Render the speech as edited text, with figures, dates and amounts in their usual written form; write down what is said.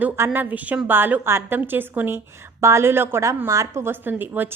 అన్న విషయం బాలు అర్థం చేసుకుని బాలులో కూడా మార్పు వస్తుంది. వచ్చి.